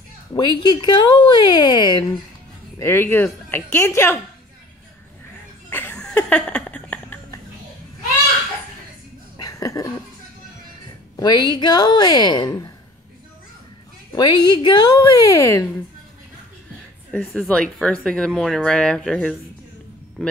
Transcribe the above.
Where you going? There he goes. I get you. Where you going? Where you going? This is like first thing in the morning right after his